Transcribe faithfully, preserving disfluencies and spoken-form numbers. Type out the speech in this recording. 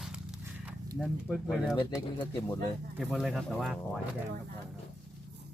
แน่นปึ๊กเลยนะครับ เม็ดเล็กนี่ก็เก็บหมดเลย เก็บหมดเลยครับ แต่ว่าขอให้แดงก็พอครับ